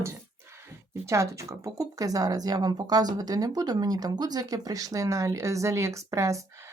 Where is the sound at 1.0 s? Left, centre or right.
Right.